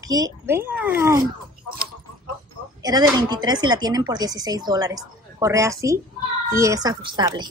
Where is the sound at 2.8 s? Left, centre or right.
Centre.